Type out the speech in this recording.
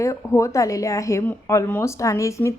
होत आलेले आहे ऑलमोस्ट आणि मी.